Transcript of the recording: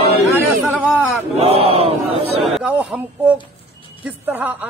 नारे सलवात। गाओ हमको किस तरह।